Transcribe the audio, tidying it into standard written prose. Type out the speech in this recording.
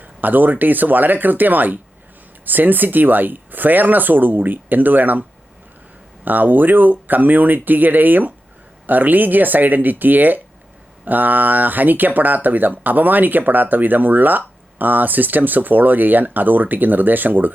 Authorities വളരെ കൃത്യമായി, സെൻസിറ്റീവായി, ഫെയർനെസ്സോടുകൂടി എന്തു വേണം, ഒരു കമ്മ്യൂണിറ്റിയുടെയും റിലീജിയസ് ഐഡൻറ്റിറ്റിയെ ഹനിക്കപ്പെടാത്ത വിധം, അപമാനിക്കപ്പെടാത്ത വിധമുള്ള സിസ്റ്റംസ് ഫോളോ ചെയ്യാൻ അതോറിറ്റിക്ക് നിർദ്ദേശം കൊടുക്കണം.